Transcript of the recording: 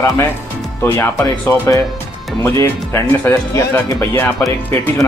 में तो यहाँ पर एक शॉप है। तो मुझे एक फ्रेंड ने सजेस्ट किया था कि भैया यहाँ पर एक पेटीज बना।